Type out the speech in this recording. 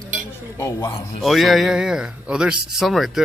Oh, wow. Oh, yeah. Oh, there's some right there.